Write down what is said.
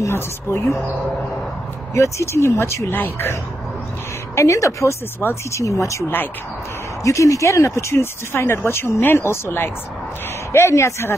How to spoil you. You're teaching him what you like. And in the process, while teaching him what you like, you can get an opportunity to find out what your man also likes. Hey, niyathakatha.